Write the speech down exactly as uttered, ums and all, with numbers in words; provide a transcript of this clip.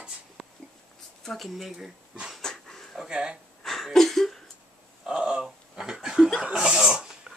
Fucking nigger. Okay. Uh-oh. Uh-oh.